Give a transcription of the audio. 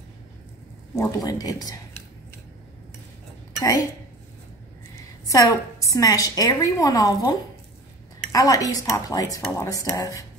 More blended. Okay. So smash every one of them. I like to use pie plates for a lot of stuff.